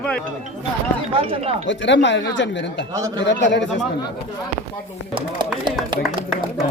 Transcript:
రమ్మా, వచ్చండి మీరంతా లేడీస్ వేసుకోండి.